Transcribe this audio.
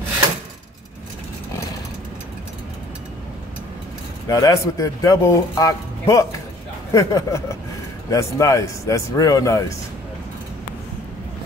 Now that's with the double aught buck. That's nice. That's real nice.